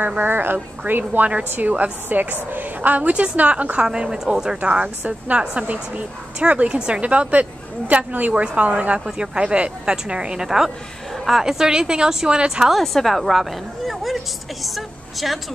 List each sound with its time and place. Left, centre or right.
0.2 s a woman's voice: right
3.8 s a woman's voice: centre
12.7 s a woman's voice: centre